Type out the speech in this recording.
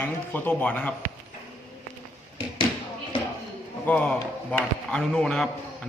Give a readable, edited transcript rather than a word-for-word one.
Proto board นะครับ แล้วก็บอร์ด Arduino นะครับ